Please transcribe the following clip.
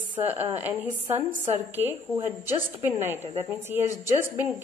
And his son Sir Kay, who had just been knighted, that means he has just been